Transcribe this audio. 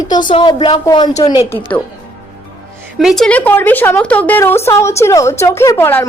সহ ব্লক ও অঞ্চল নেতৃত্ব। মিছিলে কর্মী সমর্থকদের উৎসাহ ছিল চোখে পড়ার।